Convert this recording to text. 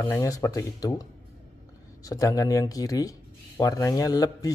Warnanya seperti itu. Sedangkan yang kiri warnanya lebih